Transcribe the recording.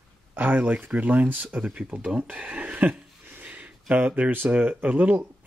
I like the grid lines, other people don't. There's a little